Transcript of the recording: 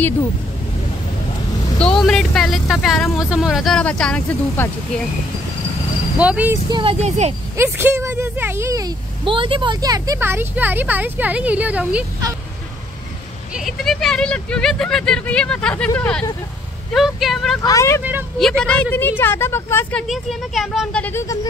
ये धूप 2 मिनट पहले इतना प्यारा मौसम हो रहा था और अब अचानक से धूप आ चुकी है, वो भी इसके वजह से, इसकी वजह से आई है। यही बोलती बोलती आती बारिश क्यों आ रही, बारिश क्यों आ रही, गीली हो जाऊंगी। ये इतनी प्यारी लगती होगी तो मैं तेरे को ये बता दूंगा। जो कैमरा खोल मेरा मुंह दिखा देती है। ये पता है इतनी ज्यादा बकवास करती है, इसलिए मैं कैमरा ऑन कर लेती हूँ, कम से